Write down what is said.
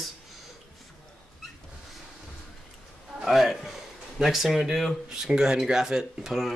Alright, next thing we do, just gonna go ahead and graph it and put on